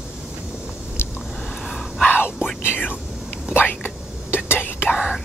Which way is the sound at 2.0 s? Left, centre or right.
Left.